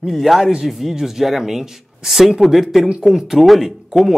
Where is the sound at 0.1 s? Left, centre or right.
Centre.